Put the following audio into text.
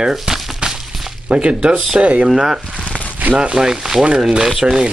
Like it does say, I'm not like wondering this or anything. It